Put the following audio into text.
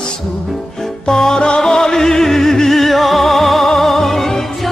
Azul para Bolivia.